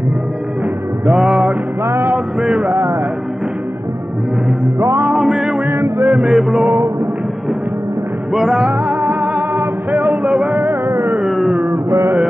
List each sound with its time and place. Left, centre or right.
1.1 s music: centre
1.9 s music: right
2.1 s music: centre
2.7 s music: right
4.7 s music: right
5.1 s music: centre
5.7 s music: right
6.2 s music: centre
8.3 s music: centre
8.6 s music: right
10.6 s music: right
11.2 s a sound: centre